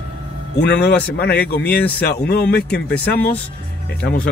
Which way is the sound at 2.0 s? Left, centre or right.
Left.